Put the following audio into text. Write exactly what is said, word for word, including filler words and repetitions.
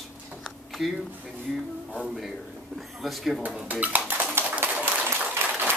Q and U are married. Let's give them a big hand.